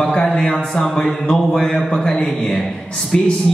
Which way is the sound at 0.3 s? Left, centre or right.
Centre.